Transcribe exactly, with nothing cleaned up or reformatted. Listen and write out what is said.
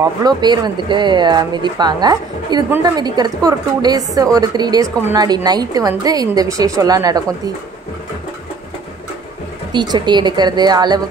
அவ்வளோ பேர் வந்துட்டு மிதிப்பாங்க. இது குண்டம் மிதிக்கிறதுக்கு ஒரு டூ டேஸ் ஒரு த்ரீ டேஸ்க்கு முன்னாடி நைட்டு வந்து இந்த விசேஷம்லாம் நடக்கும். தீ தீச்சட்டி எடுக்கிறது, அளவு.